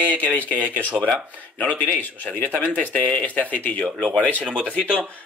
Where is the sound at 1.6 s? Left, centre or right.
Left.